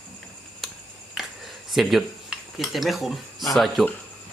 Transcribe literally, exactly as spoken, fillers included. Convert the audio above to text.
เสียบหยุด ผิดแต่ไม่ขม ซอยจุ